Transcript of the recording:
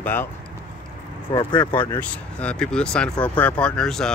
About for our prayer partners, people that signed up for our prayer partners.